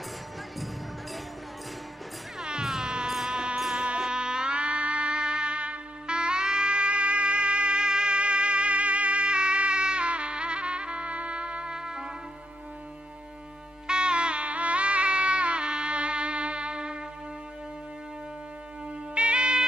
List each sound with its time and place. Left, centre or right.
2.6 s music: centre
3.7 s music: right
6.0 s music: right
11.7 s music: right
13.8 s music: right
19.1 s music: right